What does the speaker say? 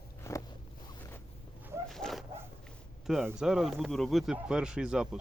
Так, зараз буду робити перший запуск.